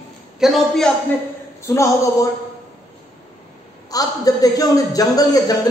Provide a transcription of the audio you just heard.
Canopy आपने सुना होगा वर्ड, आप जब देखे होंगे जंगल या जंगली।